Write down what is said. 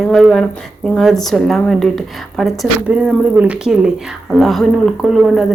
വേണം നിങ്ങളത് ചൊല്ലാൻ വേണ്ടിയിട്ട്. പടച്ച റബ്ബിനെ നമ്മൾ വിളിക്കില്ലേ, അള്ളാഹുവിനെ ഉൾക്കൊള്ളുകൊണ്ട്.